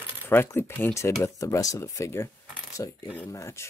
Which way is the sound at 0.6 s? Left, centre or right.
Left.